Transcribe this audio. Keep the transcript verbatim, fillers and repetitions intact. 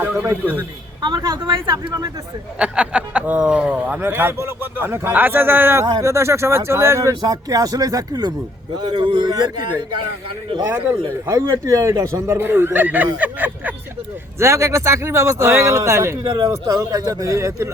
আমার খালতো ভাই চাকরি বানাইতেছে। ও আমরা খাল আমরা খাল আচ্ছা যাই হোক, প্রিয় দর্শক সবাই চলে আসবেন। সাক্ষী আসলেই সাক্ষী লবু ভেতরে ইয়ের কি নাই পাগল নাই হাইওয়ে টিয়া এটা সন্ধ্যার পরে উদয় ঘুরি। যাই হোক, একটা চাকরির ব্যবস্থা হয়ে গেল তাহলে। চাকরিটার ব্যবস্থা হোক, আচ্ছা দেখি। এত।